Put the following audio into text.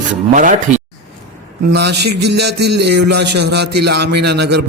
मराठी. नाशिक जिल्ह्यातील येवला शहरातील आमेना नगर.